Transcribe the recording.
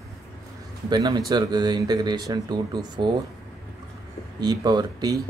இப்போ என்ன மிச்சம் இருக்குது? Integration 2 to 4 e power t.